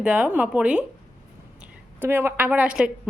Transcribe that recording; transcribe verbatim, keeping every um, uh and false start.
দাও মা পড়ি। তুমি আবার আবার আসলে।